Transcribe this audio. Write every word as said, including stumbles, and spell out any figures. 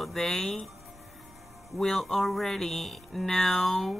They will already know.